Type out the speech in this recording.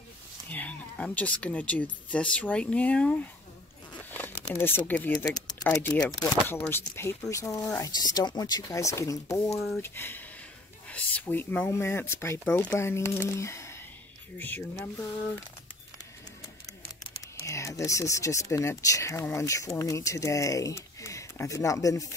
And I'm just going to do this right now. And this will give you the idea of what colors the papers are. I just don't want you guys getting bored. Sweet Moments by BoBunny. Here's your number. Yeah, this has just been a challenge for me today. I've not been